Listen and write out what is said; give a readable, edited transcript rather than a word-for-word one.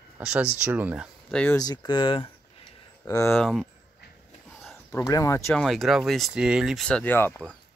Așa zice lumea. Dar eu zic că problema cea mai gravă este lipsa de apă.